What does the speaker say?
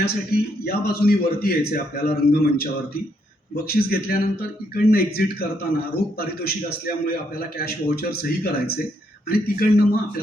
यासाठी या बाजूनी वरती यायचे आपल्याला रंगमंचावरती. बक्षीस घेतल्यानंतर इकडनं एक्झिट करताना रोख पारितोषिक असल्यामुळे आपल्याला कॅश व्हाउचर सही करायचे आणि तिकडनं मग आपल्याला.